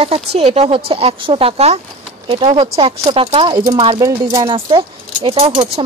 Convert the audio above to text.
দেখাচ্ছি, এটা হচ্ছে 100 টাকা, এটাও হচ্ছে 100 টাকা। এই যে মার্বেল ডিজাইন আছে, এটাও হচ্ছে।